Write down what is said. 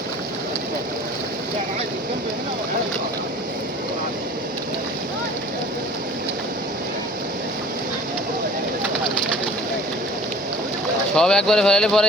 সব একবারে ফেলালে পরে।